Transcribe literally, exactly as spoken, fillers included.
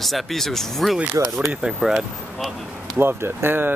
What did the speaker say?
Giuseppe's. It was really good. What do you think, Brad? Loved it. Loved it. And